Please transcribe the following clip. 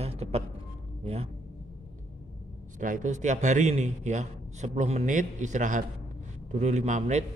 Cepat ya. Setelah itu setiap hari ini ya, 10 menit istirahat dulu 5 menit.